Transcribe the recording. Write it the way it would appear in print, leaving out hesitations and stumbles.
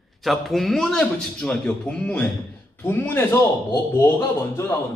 자, 본문에 집중할게요. 본문에. 본문에서 뭐가 먼저 나오는